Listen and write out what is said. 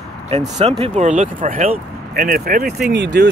And some people are looking for help. And if everything you do